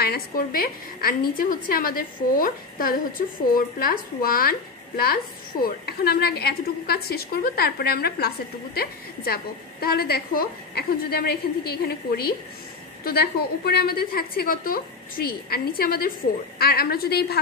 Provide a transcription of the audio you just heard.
Minus করবে, আর নিচে হচ্ছে আমাদের 4, তাহলে হচ্ছে 4 + 1 + 4। এখন আমরা আগে এতটুকু কাজ শেষ করব, তারপরে আমরা প্লাসের টুকুতে যাব। তাহলে দেখো এখন যদি আমরা এখান থেকে এখানে করি, তো দেখো উপরে আমাদের থাকছে কত 3, আর নিচে আমাদের 4। আর আমরা যদি এই ভাগ